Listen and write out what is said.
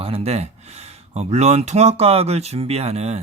하는데, 물론 통합과학을 준비하는